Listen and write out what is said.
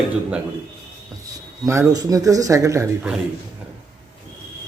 একজন নাগরিক। মায়ের ওষুধ নিতে এসে সাইকেলটা হারিয়ে ফেলে। হারিয়ে গেছে, হ্যাঁ।